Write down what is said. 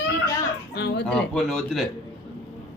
పోలే, వద్దులే.